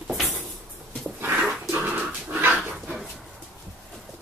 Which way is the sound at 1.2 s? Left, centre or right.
Right.